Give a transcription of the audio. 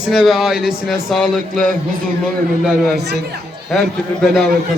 Ve ailesine sağlıklı, huzurlu ömürler versin. Her türlü bela ve